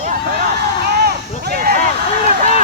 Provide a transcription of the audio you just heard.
그렇지.